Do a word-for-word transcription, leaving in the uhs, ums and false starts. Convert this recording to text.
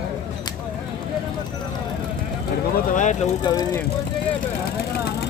పడకపోతావా ఇట్లా ఊక?